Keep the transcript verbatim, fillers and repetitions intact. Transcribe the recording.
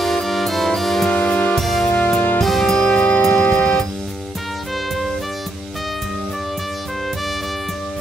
(no speech)